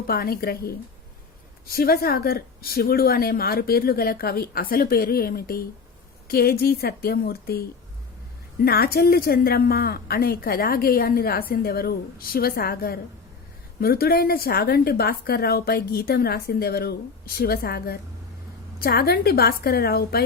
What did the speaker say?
పాణిగ్రహి. శివసాగర్, శివుడు అనే మారుపేర్లు గల కవి అసలు పేరు ఏమిటి? కేజీ సత్యమూర్తి. నాచెల్లి చంద్రమ్మ అనే కథాగేయాన్ని రాసిందెవరు? శివసాగర్. మృతుడైన చాగంటి భాస్కర్రావుపై గీతం రాసిందెవరు? శివసాగర్. చాగంటి భాస్కరరావుపై